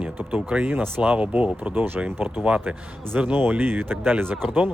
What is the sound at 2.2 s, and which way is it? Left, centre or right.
Speech, right.